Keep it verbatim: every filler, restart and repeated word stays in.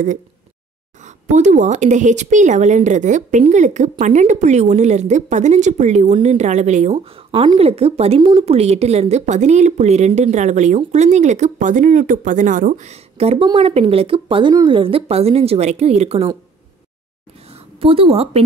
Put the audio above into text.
பொதுவாக இந்த ஹெச்பி லெவலுன்றது பெண்களுக்கு பன்னெண்டு புள்ளி ஒன்றுலேருந்து பதினஞ்சு புள்ளி ஒன்றுன்ற அளவிலையும், ஆண்களுக்கு பதிமூணு புள்ளி எட்டுலேருந்து பதினேழு புள்ளி ரெண்டுன்ற அளவுலையும், குழந்தைங்களுக்கு பதினொன்று டு பதினாறும், கர்ப்பமான பெண்களுக்கு பதினொன்றுலேருந்து பதினஞ்சு வரைக்கும் இருக்கணும். பொதுவாக பெண்.